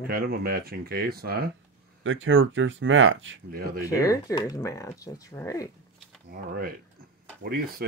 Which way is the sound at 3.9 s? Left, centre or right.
Centre.